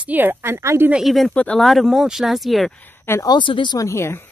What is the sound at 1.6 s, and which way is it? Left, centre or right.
Speech, centre.